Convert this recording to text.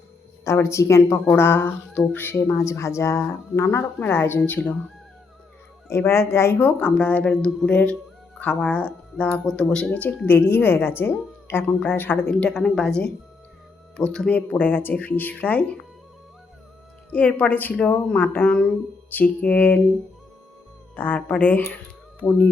তারপরে চিকেন পকোড়া, তোপসে মাছ ভাজা, নানা রকমের আয়োজন ছিল। এবারে যাই হোক, আমরা এবার দুপুরের খাওয়া দাওয়া করতে বসে গেছি। একটু দেরি হয়ে গেছে, এখন প্রায় 3:30 খানেক বাজে। প্রথমে পড়ে গেছে ফিশ ফ্রাই, এরপরে ছিল মাটন, চিকেন, তারপরে পনির।